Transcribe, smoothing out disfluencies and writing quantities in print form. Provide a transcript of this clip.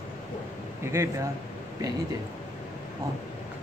也可以比较扁一点，啊。